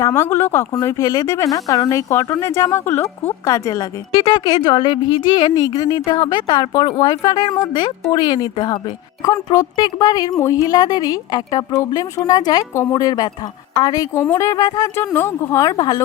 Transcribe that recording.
জামাগুলো কখনোই ফেলে দেবে না, কারণ এই কটনের জামাগুলো খুব কাজে লাগে। এটাকে জলে ভিজিয়ে নিগড়ে নিতে হবে, তারপর ওয়াইপারের মধ্যে পরিয়ে নিতে হবে। এখন প্রত্যেক বাড়ির মহিলাদেরই একটা প্রবলেম শোনা যায়, কোমরের ব্যথা। আর এই কোমরের ব্যথার জন্য ঘর ভালো।